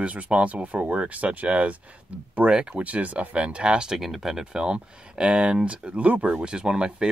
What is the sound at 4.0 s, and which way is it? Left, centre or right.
Speech, centre.